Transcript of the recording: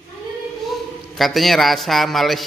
Katanya rasa Malaysia.